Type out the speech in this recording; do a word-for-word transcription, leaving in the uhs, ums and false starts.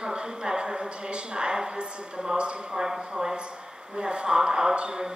Conclude my presentation, I have listed the most important points we have found out during.